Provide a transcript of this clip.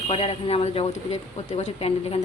করে। আর এখানে আমাদের জগতী পুজোর প্রত্যেক বছর প্যান্ডেল এখান।